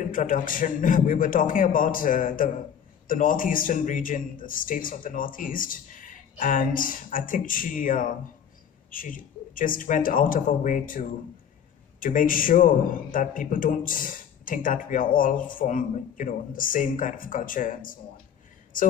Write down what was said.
Introduction, we were talking about the northeastern region, the states of the Northeast, and I think she just went out of her way to make sure that people don't think that we are all from, you know, the same kind of culture and so on. So.